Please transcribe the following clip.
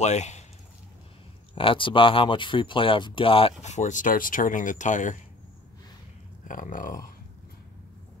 Play. That's about how much free play I've got before it starts turning the tire. I don't know.